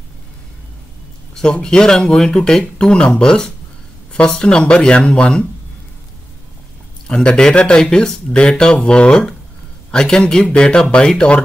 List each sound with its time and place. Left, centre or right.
1.3 s speech: centre
7.1 s a man's voice: centre